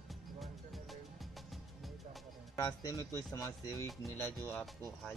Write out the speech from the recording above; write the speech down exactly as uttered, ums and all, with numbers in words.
सिवांचल में नहीं काम कर रहे हैं। रास्ते में कोई समाज सेवी मिला जो आपको हाल।